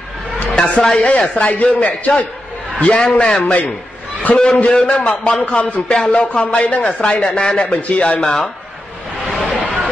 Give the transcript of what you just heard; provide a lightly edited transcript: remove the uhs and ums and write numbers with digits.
អាស្រ័យអី? អាស្រ័យយើងអ្នកចុច។ យ៉ាងណាមិញ ខ្លួនយើងហ្នឹងមកបន់ខំសំពះលោកខំអីហ្នឹង អាស្រ័យអ្នកណាអ្នកបញ្ជាឲ្យមក?